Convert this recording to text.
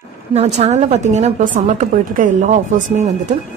நம்ம சேனலில் பார்த்தீங்கன்னா இப்போ சம்மருக்கு போயிட்டு இருக்க எல்லா ஆஃபர்ஸுமே வந்துட்டு.